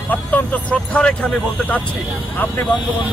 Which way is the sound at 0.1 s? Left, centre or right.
Left.